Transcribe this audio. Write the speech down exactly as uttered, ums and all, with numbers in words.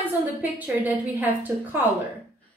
On the picture that we have to color.